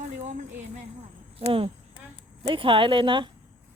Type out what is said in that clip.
ริว่ามันเอ็นแม่ข้างหลัง เออ ได้ขายเลยนะ